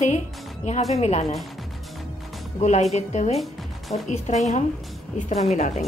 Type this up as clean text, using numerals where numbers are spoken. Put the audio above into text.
यहाँ पे मिलाना है गोलाई देते हुए, और इस तरह ही हम इस तरह मिला देंगे।